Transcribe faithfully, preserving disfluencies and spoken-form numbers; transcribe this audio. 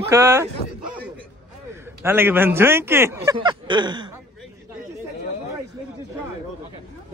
Cuz. That nigga been drinking.